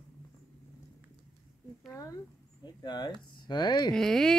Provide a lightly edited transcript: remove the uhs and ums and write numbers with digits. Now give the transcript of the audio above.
You from? Hey guys. Hey. Hey.